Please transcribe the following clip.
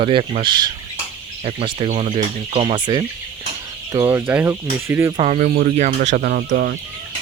এক মাস থেকে মনে হয় একদিন কম আছে। তো যাই হোক, মিশরীয় ফাওমি মুরগি আমরা সাধারণত